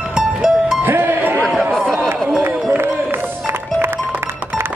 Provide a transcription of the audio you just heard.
Hey, William Perez.